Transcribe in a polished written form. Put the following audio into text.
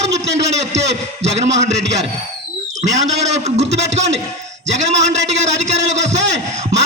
చుట్టినటువంటి వ్యక్తి జగన్మోహన్ రెడ్డి గారు. మీ అందరూ కూడా గుర్తుపెట్టుకోండి, జగన్మోహన్ రెడ్డి గారు అధికారంలోకి వస్తే.